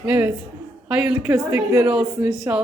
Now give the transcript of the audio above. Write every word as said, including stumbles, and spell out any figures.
Evet. Hayırlı köstekleri olsun inşallah.